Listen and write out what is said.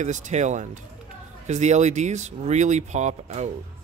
This tail end, because the LEDs really pop out.